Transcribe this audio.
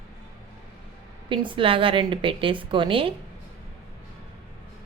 Pins లాగా రెండు పెట్టేసుకొని.